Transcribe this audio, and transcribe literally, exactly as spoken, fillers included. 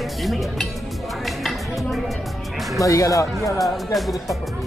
No, you gotta, you gotta, you gotta do this separately.